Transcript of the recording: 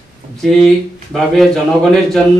যেভাবে জনগণের জন্য।